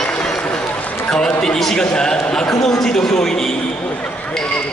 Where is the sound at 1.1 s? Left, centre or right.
Left.